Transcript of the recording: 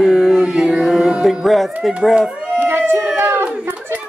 You. Big breath, big breath. You got two to go.